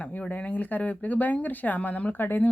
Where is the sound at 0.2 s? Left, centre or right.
Left.